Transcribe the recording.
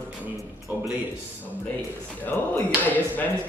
Obleas. Obleas. Oh yeah, your Spanish.